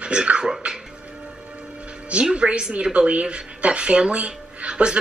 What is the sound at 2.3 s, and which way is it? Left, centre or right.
Speech, right.